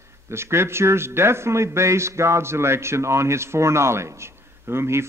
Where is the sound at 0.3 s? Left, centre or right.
Right.